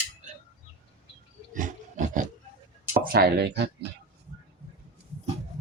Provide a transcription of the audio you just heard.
นะครับ ใส่เลยครับ